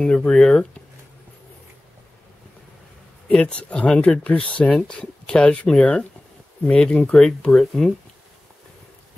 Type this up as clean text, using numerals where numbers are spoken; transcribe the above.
In the rear. It's 100% cashmere, made in Great Britain.